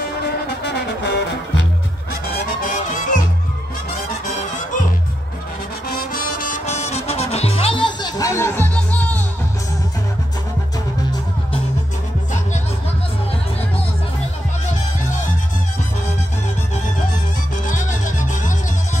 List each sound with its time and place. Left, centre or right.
0.0 s brass instrument: left
2.6 s music: left
5.9 s music: left; by 9.2 s centre
17.6 s music: left